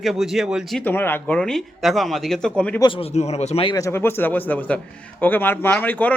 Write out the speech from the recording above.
বুঝিয়ে বলছি, তোমরা রাগ করোনি। দেখো আমাদেরকে তো কমিটি, বসে বসে, তুমি ওখানে বসো, মাইকের কাছে ওকে বসতে দাও, বসতে দাও, বসতে দাও। ওকে মারামারি করো।